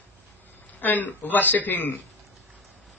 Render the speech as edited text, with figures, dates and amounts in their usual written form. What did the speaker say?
And worshipping.